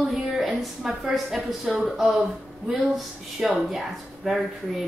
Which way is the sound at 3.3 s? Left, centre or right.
Centre.